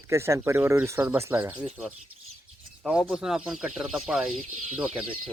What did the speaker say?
शेतकरी शान परिवारावर विश्वास बसला का? विश्वास. तेव्हापासून आपण कट्टरता पाळायची डोक्यात.